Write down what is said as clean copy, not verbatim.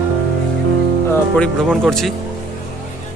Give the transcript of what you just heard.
পরিভ্রমণ করছি।